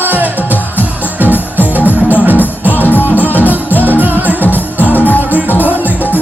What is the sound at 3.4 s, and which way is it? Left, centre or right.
Music, right.